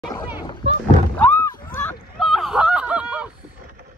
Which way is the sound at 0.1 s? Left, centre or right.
Centre.